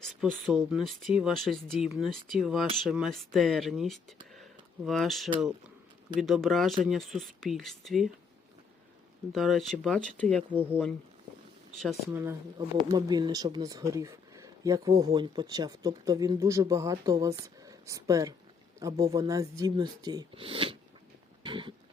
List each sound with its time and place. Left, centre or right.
0.2 s speech: centre
9.3 s speech: centre
12.1 s speech: centre
21.4 s a sound: centre